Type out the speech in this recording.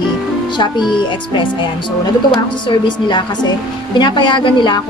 Shopee Express. Ayan. So, natutuwa ako sa service nila kasi pinapayagan nila ako.